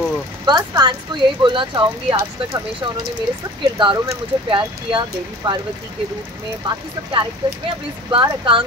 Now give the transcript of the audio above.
बस फैंस को यही बोलना चाहूंगी, आज तक हमेशा उन्होंने मेरे सब किरदारों में मुझे प्यार किया, देवी पार्वती के रूप में, बाकी सब कैरेक्टर्स में। अब इस बार।